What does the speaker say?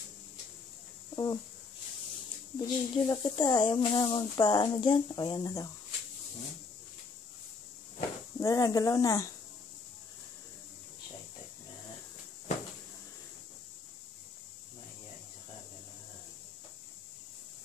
Oh. Binidyo na kita. Ayaw mo na magpaano dyan. O, yan na daw. Galaw na, galaw na. Shy type nga. Mahiyain sa camera.